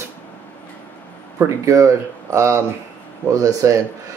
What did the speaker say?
Pretty good. What was I saying?